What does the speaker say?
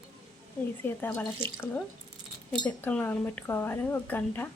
ఈ సీతాఫల పిక్కలు, ఈ పిక్కలు నానబెట్టుకోవాలి ఒక గంట.